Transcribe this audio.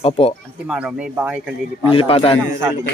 Opo. Antimano, may bahay kang lilipatan. Lilipatan. Ang sabi.